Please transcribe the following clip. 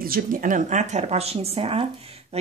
الجبنة أنا نقعتها 24 ساعة.